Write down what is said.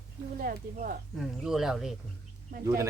อยู่แล้วติพ่อ อืมอยู่แล้วเลข มันใจ อยู่จัง